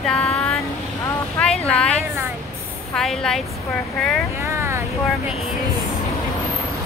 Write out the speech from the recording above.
Done. Oh, highlights. Highlights for her. Yeah, for me is.